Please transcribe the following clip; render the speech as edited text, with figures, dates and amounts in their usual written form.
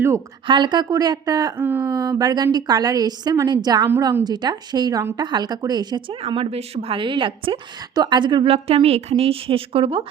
Look. হালকা করে একটা বার্গান্ডি কালার এসছে, মানে জাম রং যেটা, সেই রংটা হালকা করে এসেছে। আমার বেশ ভালোই লাগছে। তো আজকের ব্লগটা আমি এখানেই শেষ করব।